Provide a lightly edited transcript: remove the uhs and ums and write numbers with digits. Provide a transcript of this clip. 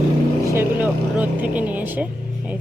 সেগুলো রোদ থেকে নিয়ে এসে এই।